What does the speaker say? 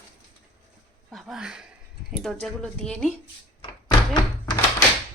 বাবা, এই দরজাগুলো দিয়ে নি।